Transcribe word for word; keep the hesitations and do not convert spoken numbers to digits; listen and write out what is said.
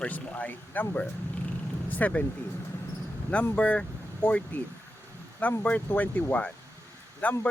Mo ay number seventeen, number fourteen, number twenty-one, number